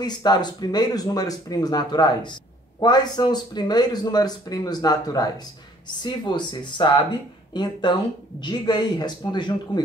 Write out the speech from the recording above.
Listar os primeiros números primos naturais? Quais são os primeiros números primos naturais? Se você sabe, então diga aí, responda junto comigo.